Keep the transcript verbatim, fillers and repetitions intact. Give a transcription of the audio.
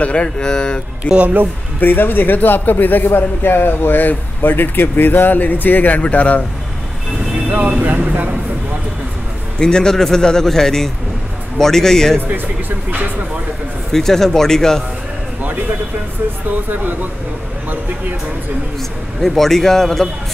लग रहा है। तो हम लोग ब्रेजा भी देख रहे हैं, तो आपका ब्रेजा के बारे में क्या वो है वर्डिक्ट के ब्रेजा लेनी चाहिए ग्रैंड विटारा? ब्रेजा और ग्रैंड विटारा में सर बहुत डिफरेंस है। इंजन का तो डिफरेंस ज़्यादा कुछ है नहीं, बॉडी का ही है। स्पेसिफिकेशन फीचर्स में बहुत डिफरेंस है। फीचर्स है बॉडी का। बॉडी का डिफरेंसेस तो सर लगभग मारुति की है, दोनों सेम ही है। नहीं, बॉडी का मतलब।